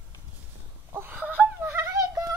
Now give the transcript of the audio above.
Oh my.